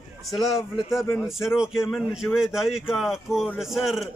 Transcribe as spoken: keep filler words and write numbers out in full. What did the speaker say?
Silav li te bin serokê min ji wê dayika ku li ser.